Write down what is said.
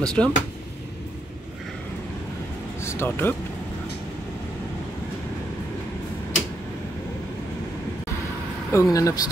Med ström. Starta upp. Ugnen.